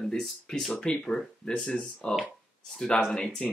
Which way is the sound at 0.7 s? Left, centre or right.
Centre.